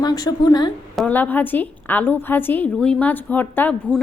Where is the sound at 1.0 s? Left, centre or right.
Left.